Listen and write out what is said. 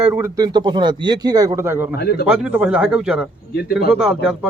गाय कुठे त्यांनी तपासून आहेत, एकही गाय कुठं जागेवर नाही. पाच बी तपासले आहे का विचारा. त्यांनी स्वतः आलते आज.